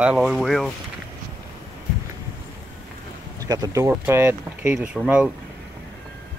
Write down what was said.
Alloy wheels. It's got the door pad, keyless remote.